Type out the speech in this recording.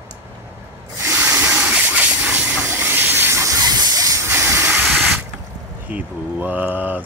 He loves